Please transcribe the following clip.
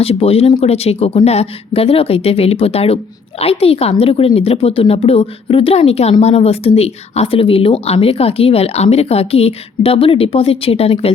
భోజనం కూడా చేయకోకుండా గదిలోకైతే వెళ్ళిపోతాడు. అయితే ఇక అందరూ కూడా నిద్రపోతున్నప్పుడు రుద్రానికి అనుమానం వస్తుంది. అసలు వీళ్ళు అమెరికాకి డబ్బులు డిపాజిట్ చేయడానికి.